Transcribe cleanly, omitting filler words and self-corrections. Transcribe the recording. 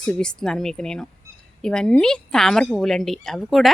చూపిస్తున్నాను మీకు నేను. ఇవన్నీ తామర పువ్వులండి. అవి కూడా.